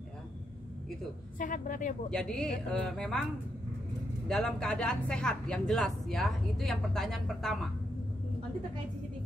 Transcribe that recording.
Ya, gitu. Sehat berarti ya, Bu? Jadi memang dalam keadaan sehat yang jelas ya, itu yang pertanyaan pertama. Nanti terkait CCTV.